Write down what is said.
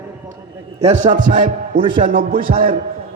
এরশাদ সাহেব 1990 সালের।